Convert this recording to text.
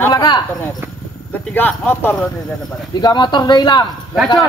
Laga. Ketiga motor berarti daripada. Tiga motor udah hilang. Gacor.